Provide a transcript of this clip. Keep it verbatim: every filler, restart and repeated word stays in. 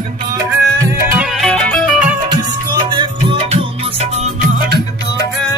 लगता है, जिसको देखो वो मस्ताना लगता है।